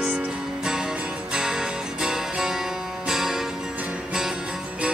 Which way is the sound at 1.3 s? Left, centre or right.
Centre.